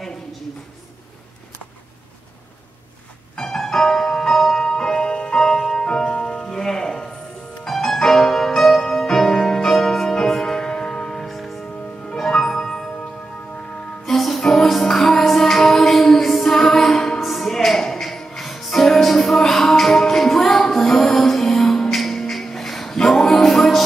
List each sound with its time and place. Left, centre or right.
3.3 s music: centre
6.3 s music: centre
11.2 s music: centre
14.0 s music: centre
17.2 s music: centre